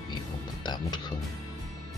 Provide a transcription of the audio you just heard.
Vivo 1810.